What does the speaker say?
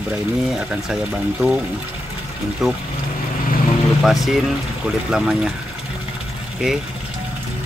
Ini akan saya bantu untuk mengelupasin kulit lamanya. Oke.